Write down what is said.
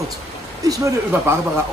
Ich würde über Barbara